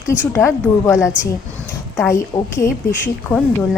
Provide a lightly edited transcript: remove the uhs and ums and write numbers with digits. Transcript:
কিছুটা দুর্বল আছে, তাই ওকে বেশিক্ষণ দোলনা।